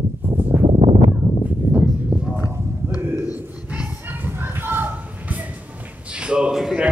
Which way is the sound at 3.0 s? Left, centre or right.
Right.